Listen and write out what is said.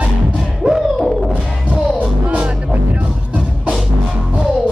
А, ты потерял.